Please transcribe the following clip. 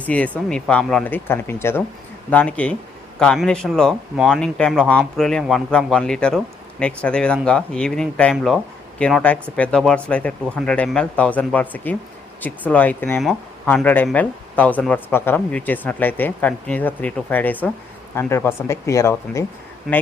Diseases మీ ఫామ్లో అనేది కనిపించదు. దానికి కాంబినేషన్లో మార్నింగ్ టైంలో హాంప్రోలియం 1 gram 1 litre, next అదేవిధంగా ఈవినింగ్ టైంలో కెనోటాక్స్ పెద్ద బర్డ్స్లో అయితే 200 ml 1000 బర్డ్స్కి, చిక్స్లో అయితేనేమో 100 ml 1000 birds ప్రకారం యూజ్ చేసినట్లయితే కంటిన్యూస్గా 3 to 5 days 100% clear అవుతుంది.